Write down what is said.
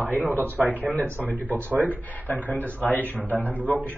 Ein oder zwei Chemnitzer mit überzeugt, dann könnte es reichen. Und dann haben wir wirklich